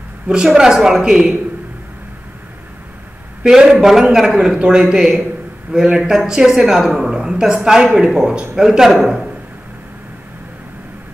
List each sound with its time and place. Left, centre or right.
0.5 s a woman's voice: centre
3.4 s a woman's voice: centre